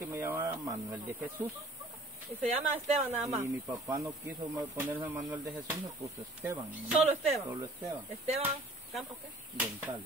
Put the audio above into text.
Que me llamaba Manuel de Jesús. Y se llama Esteban nada más. Y mi papá no quiso ponerme Manuel de Jesús, me puso Esteban, ¿no? Solo Esteban. Solo Esteban. Esteban Campos, ¿qué? González.